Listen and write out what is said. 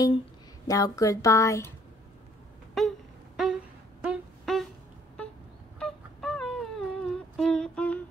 Now goodbye.